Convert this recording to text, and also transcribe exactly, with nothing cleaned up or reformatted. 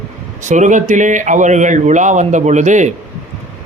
சொர்க்கத்திலே அவர்கள் உலா வந்த பொழுது.